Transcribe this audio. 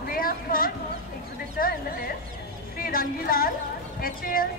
We have third exhibitor in the list, Sri Rangilal, HAL.